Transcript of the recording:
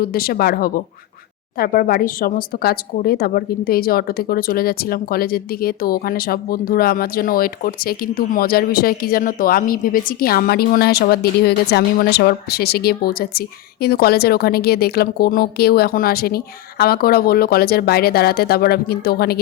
উদ্দেশ্যে বার হব। তারপর বাড়ির সমস্ত কাজ করে তারপর কিন্তু এই যে অটোতে করে চলে যাচ্ছিলাম কলেজের দিকে। তো ওখানে সব বন্ধুরা আমার জন্য ওয়েট করছে। কিন্তু মজার বিষয় কি জানো তো, আমি ভেবেছি কি আমারই মনে হয় সবার দেরি হয়ে গেছে, আমি মনে হয় সবার শেষে গিয়ে পৌঁছাচ্ছি। কিন্তু কলেজের ওখানে গিয়ে দেখলাম কোনো কেউ এখনও আসেনি। আমাকে ওরা বললো কলেজের বাইরে দাঁড়াতে। তারপর আমি কিন্তু ওখানে।